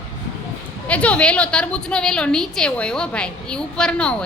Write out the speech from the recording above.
એ જો વેલો, તરબૂચનો વેલો નીચે હોય હો ભાઈ, એ ઉપર ન હોય.